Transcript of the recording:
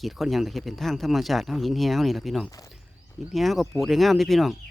ขีดค้อนหยังแต่แค่เป็นทางธรรมชาติเฮาหินแห่เฮานี่ล่ะพี่น้อง หินแห่เฮาก็ปลูกได้งามเด้พี่น้อง